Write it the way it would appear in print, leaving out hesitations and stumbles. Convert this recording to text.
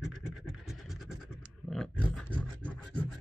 Đó.